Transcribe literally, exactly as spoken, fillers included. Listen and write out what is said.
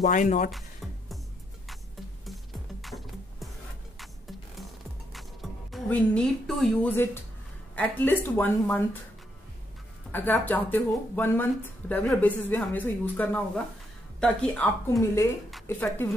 Why not? We need to use it at least one month. अगर आप चाहते हो one month regular basis पे हमें इसे यूज करना होगा ताकि आपको मिले इफेक्टिव।